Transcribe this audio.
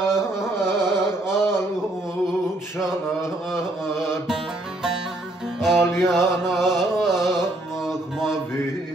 Al uçalar, al yanak mavi.